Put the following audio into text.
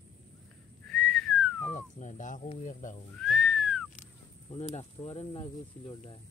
ভালা লাগছে না, ডাক ও এক ডাক ও। মনে ডাকতে পারেন না, কেউ সিলর ডাক।